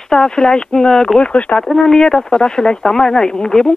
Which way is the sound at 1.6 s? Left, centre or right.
Centre.